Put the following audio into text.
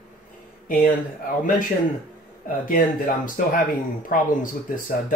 And I'll mention again that I'm still having problems with this